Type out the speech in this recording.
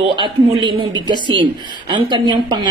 At muli mong bigkasin ang kanyang pangalan.